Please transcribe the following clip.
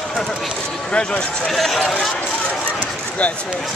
Congratulations, son. Congrats, man.